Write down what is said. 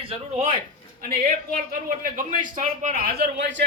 જરૂર હોય અને એક કોલ કરું એટલે ગમે સ્થળ પર હાજર હોય છે.